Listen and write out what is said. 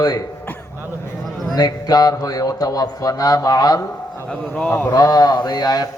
হয়ে, নেককার হয়ে। ওতাওয়াফানা মাআল আবরার। এই আয়াত।